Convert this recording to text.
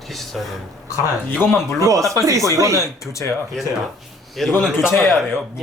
써야 되는데. 갈아야지. 이것만 물로 닦을 수 이거 스프레이, 스프레이. 있고 이거는 교체야. 얘는요? 얘도 물로 이거는 교체해야 닦아야 돼요.